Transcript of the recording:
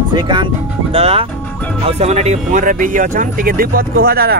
ଶ୍ରୀକାନ୍ତ ଦାଦା, ଆଉ ସେମାନେ ଟିକେ ଫୋନରେ ବିଜି ଅଛନ୍, ଟିକେ ଦୁଇ ପଦ କୁହ ଦାଦା।